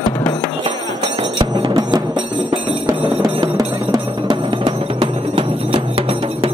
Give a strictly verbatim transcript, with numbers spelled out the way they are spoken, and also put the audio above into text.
(no speech)